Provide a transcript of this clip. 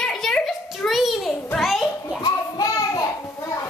You're just dreaming, right? Yeah. And then it will.